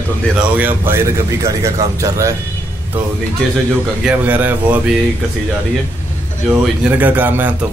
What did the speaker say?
तो अंधेरा हो गया, बाहर कभी गाड़ी का काम चल रहा है, तो नीचे से जो कंघियाँ वगैरह है वो अभी कसी जा रही है। जो इंजन का काम है तो।